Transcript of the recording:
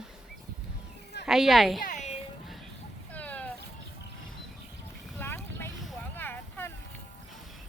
ไทยใหญ่ ร้านของในหลวงอ่ะท่าน